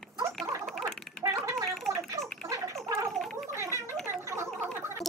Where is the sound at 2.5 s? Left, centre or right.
Right.